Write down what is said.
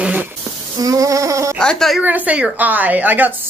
I thought you were going to say your eye. I got